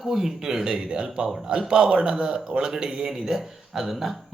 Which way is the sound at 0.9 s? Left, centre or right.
Right.